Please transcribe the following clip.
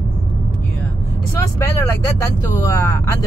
Yeah. It's much better like that than to under.